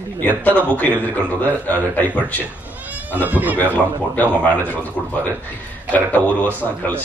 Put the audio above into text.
எத்தனை புக்கு எழுதிருக்குன்றதை அதை டைப் அடிச்சு அந்த புக்கு பேர்லாம் போட்டு அவங்க மேனேஜர் வந்து கொடுப்பாரு. கரெக்டாக ஒரு வருஷம் கழிச்சு.